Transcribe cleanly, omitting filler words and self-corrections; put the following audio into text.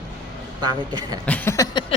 ตาไม่แก่